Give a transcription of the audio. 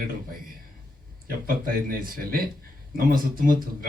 2 ರೂಪಾಯಿಗೆ 75ನೇ ಇಸ್ವಿಯಲ್ಲಿ ನಮ್ಮ ಸುತ್ತಮುತ್ತ.